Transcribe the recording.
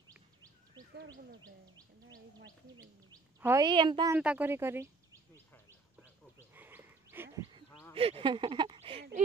ହଇ, ଏନ୍ତା ଏନ୍ତା କରି କରି।